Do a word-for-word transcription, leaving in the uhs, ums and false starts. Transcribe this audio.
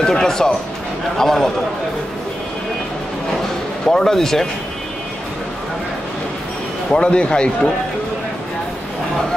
ভেতরটা সফট আমার মতো। পরোটা দিছে, পরোটা দিয়ে খাই একটু।